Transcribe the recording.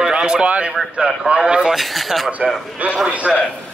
Grom Squad? Favorite car was? Before This is what he said.